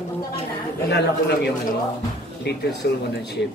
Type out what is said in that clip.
Alala ko lang yung ano, Little Solomon and Sheep.